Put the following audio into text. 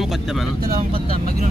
مقدما. حتى لو مقدم مجنون.